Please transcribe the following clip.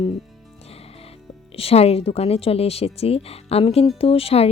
শাড়ির দোকানে চলে এসেছি। আমি কিন্তু শাড়ি।